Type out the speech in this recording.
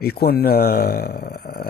يكون.